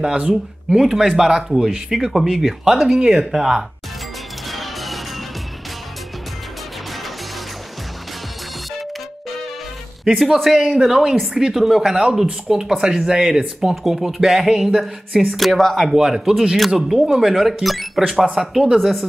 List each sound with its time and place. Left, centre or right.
0.0 s speech: centre
0.7 s speech: centre
4.5 s music: centre
10.0 s speech: centre
15.9 s speech: centre
18.8 s speech: centre